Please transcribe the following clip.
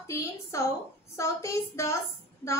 334 10।